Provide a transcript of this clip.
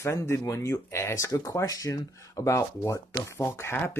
Offended when you ask a question about what the fuck happened.